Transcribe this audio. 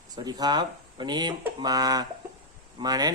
สวัสดีครับ วันนี้มาแนะ